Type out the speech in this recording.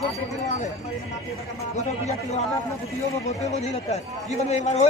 200 रुपया किलो आम है, अपना बुद्धि हो वो बोलते वो नहीं लगता है जीवन में एक बार हो।